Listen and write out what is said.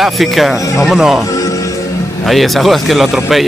Gráfica, vámonos. Ahí es aguas que lo atropella.